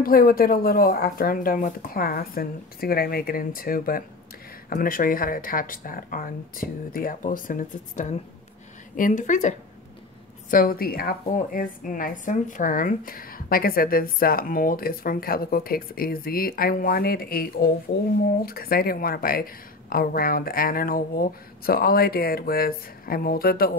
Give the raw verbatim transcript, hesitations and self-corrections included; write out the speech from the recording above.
Play with it a little after I'm done with the class and see what I make it into, but I'm going to show you how to attach that onto the apple as soon as it's done in the freezer. So the apple is nice and firm. Like I said, this uh, mold is from Calico Cakes A Z. I wanted a oval mold because I didn't want to buy a round and an oval. So all I did was I molded the